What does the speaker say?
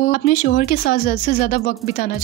अपने शोहर के साथ ज़्यादा से ज़्यादा वक्त बिताना।